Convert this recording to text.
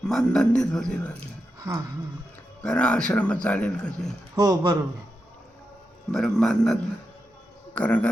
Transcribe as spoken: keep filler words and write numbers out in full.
मानधन देत होते बस. हां हां. कारण आश्रम चालेल कसे? हो, बरोबर. बरं, मानधन कारण का.